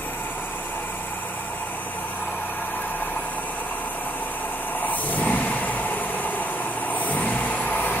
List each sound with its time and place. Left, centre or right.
4.8 s vehicle: left